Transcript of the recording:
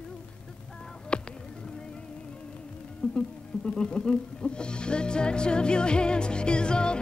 The touch of your hands is all.